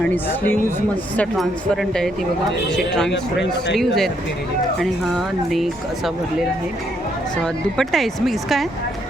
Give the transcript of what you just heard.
आणि स्लीव्ज मस्त ट्रान्सपरंट आहे. ती बघा, असे ट्रान्सपरंट स्लीव्ज आहेत आणि हा नेक असा भरलेला आहे. असा दुपट्टा आहे इसमें, इसका है.